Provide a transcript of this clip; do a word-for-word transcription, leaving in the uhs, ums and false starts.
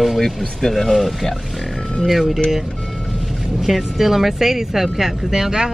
Away from stealing hubcaps, man. Yeah, we did. We can't steal a Mercedes hubcap because they don't got.